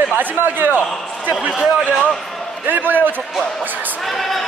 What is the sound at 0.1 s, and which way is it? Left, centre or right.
Speech, right.